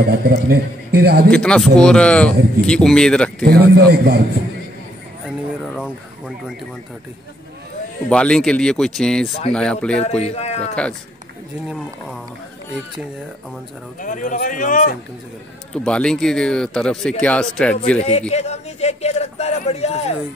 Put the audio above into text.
लगाकर अपने इरादे कितना स्कोर की उम्मीद रखते हैं आज आप? एक बार? Anywhere around 120 130। Bowling के लिए कोई चेंज, नया प्लेयर कोई रखा आज? जी नहीं, एक चेंज है, अमन सहरावत खेल रहा है, उसके अलावा सेम टीम से खेल रहे हैं। तो बॉलिंग की तरफ से क्या स्ट्रेटजी रहेगी? जैसे।